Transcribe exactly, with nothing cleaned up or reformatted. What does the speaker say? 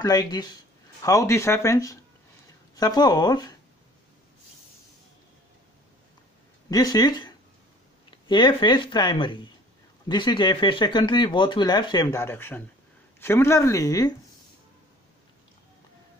Like this. How this happens? Suppose this is A phase primary, this is A phase secondary, both will have same direction. Similarly,